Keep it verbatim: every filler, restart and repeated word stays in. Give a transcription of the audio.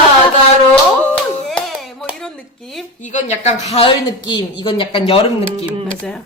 바다로. 예, 뭐 이런 느낌. 이건 약간 가을 느낌, 이건 약간 여름 느낌. 맞아요.